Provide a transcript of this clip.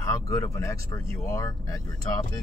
How good of an expert you are at your topic.